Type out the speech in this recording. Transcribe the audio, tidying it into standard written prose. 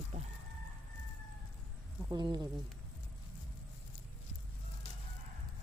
Pa. Makulimlim.